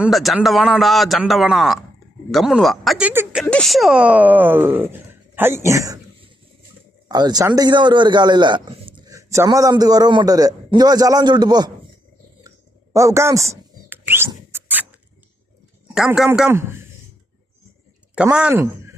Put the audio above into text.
சண்டை சண்டை வேணாடா, சண்டை வேணாம், கம்முன்னு வா. ஹை, அவர் சண்டைக்கு தான் வருவார் காலையில், சமாதானத்துக்கு வரவே மாட்டார். இங்கே வா, சலான்னு சொல்லிட்டு போ. வா, comes, come come come come on.